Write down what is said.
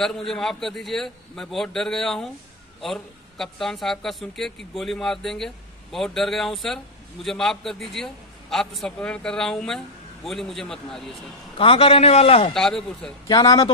Sir मुझे माफ़ कर दीजिए, मैं बहुत डर गया हूँ और कप्तान साहब का सुन के कि गोली मार देंगे, बहुत डर गया हूँ सर, मुझे माफ़ कर दीजिए। आप सफर कर रहा हूँ मैं, गोली मुझे मत मारिए सर। कहाँ का रहने वाला है? ताबेपुर सर। क्या नाम है?